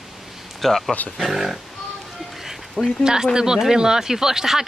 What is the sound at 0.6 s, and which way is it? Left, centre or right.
Speech, centre.